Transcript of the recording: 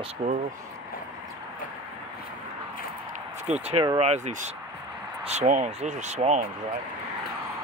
Squirrels. Let's go terrorize these swans. Those are swans, right?